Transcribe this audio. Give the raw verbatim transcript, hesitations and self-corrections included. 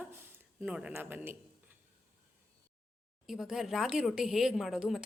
ನೋಡೋಣ ಬನ್ನಿ. ಇವಾಗ ರಾಗಿ ರೊಟ್ಟಿ ಹೇಗೆ ಮಾಡೋದು ಮತ್ತು.